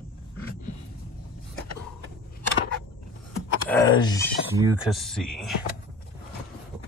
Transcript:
As you can see.